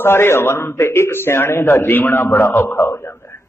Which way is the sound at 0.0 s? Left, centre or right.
Left.